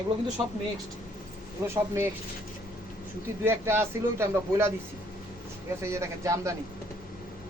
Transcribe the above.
এগুলো কিন্তু সব মিক্সড, এগুলো সব মিক্সড। সুতি দু একটা আসছিল, এটা আমরা বইলা দিছি, ঠিক আছে? এই যে দেখেন জামদানি।